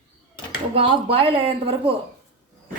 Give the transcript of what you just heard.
ఒక half boil అయ్యేంత వరకు.